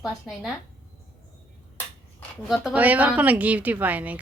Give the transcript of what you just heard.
Pass নাই না গতবার? ও এবার কোনো গিফটই পায় নাই।